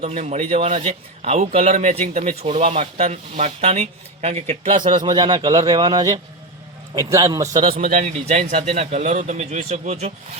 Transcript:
તમને મળી જવાના છે. આવું કલર મેચિંગ તમે છોડવા માગતા નહીં, કારણ કે કેટલા સરસ મજાના કલર રહેવાના છે. એટલા સરસ મજાની ડિઝાઇન સાથેના કલરો તમે જોઈ શકો છો.